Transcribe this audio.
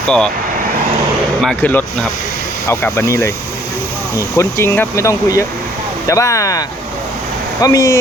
ก็ มาขึ้นรถนะครับ เอากลับวันนี้เลย นี่คนจริงครับไม่ต้องคุยเยอะ แต่ว่า ก็มี